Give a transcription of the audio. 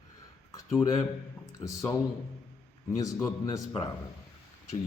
które są niezgodne z prawem. Czyli